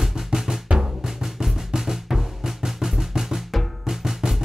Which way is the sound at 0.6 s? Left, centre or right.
Centre.